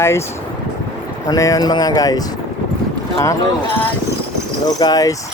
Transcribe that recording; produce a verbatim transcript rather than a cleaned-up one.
Guys, ano yan mga guys? Ha? Hello guys.